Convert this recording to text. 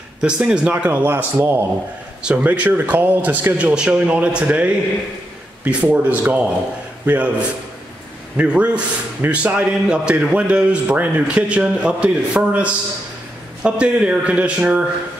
This thing is not going to last long, so make sure to call to schedule a showing on it today before it is gone. We have new roof, new siding, updated windows, brand new kitchen, updated furnace, updated air conditioner.